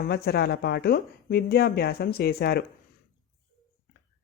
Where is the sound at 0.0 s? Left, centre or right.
Left.